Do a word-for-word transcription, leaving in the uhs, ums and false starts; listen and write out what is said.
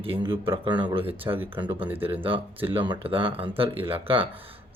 Dengue ಪ್ರಕರಣಗಳು ಹೆಚ್ಚಾಗಿ ಕಂಡು ಬಂದಿದ್ದರಿಂದ ಜಿಲ್ಲಾ ಮಟ್ಟದ ಅಂತರ್ ಇಲಾಖಾ.